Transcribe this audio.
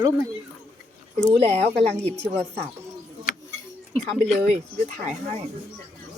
รูปหน่อย รู้แล้วกำลังหยิบโทรศัพท์ ทำไปเลยจะถ่ายให้